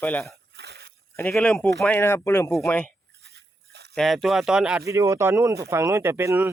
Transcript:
ไปแล้ว อันนี้ก็เริ่มปลูกไม้นะครับเริ่มปลูกไม้ แต่ตัวตอนอัดวิดีโอตอนนู้นฝั่งนู้นจะเป็น